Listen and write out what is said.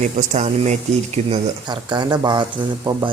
ഇപ്പോൾ സ്ഥാനമേറ്റിയിരിക്കുന്നത്. സർക്കാരിന്റെ ഭാഗത്തു നിന്ന് ഇപ്പോൾ.